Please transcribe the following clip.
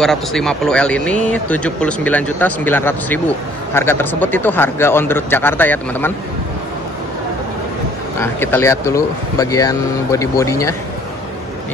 250L ini 79.900.000. Harga tersebut itu harga on the road Jakarta ya teman-teman. Nah, kita lihat dulu bagian body-bodinya.